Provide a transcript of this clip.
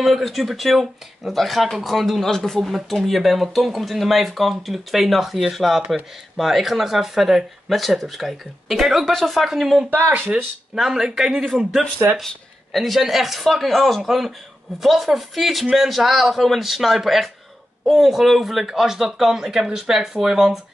Ook echt super chill. En dat ga ik ook gewoon doen als ik bijvoorbeeld met Tom hier ben. Want Tom komt in de meivakantie natuurlijk 2 nachten hier slapen. Maar ik ga nog even verder met setups kijken. Ik kijk ook best wel vaak van die montages. Namelijk, ik kijk nu die van Dubsteps. En die zijn echt fucking awesome. Gewoon wat voor feats mensen halen gewoon met een sniper. Echt ongelooflijk als je dat kan. Ik heb respect voor je, want...